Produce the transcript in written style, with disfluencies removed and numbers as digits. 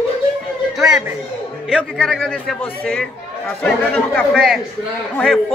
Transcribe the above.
Kleber, eu que quero agradecer a você, a sua entrada no café, um reforço.